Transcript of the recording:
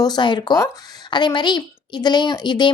Close ஆகிருக்கும். அதே மாதிரி இதுலேயும் இதே.